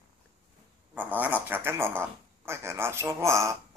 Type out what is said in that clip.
Mama, latsia ke mama, mai ke na so hua.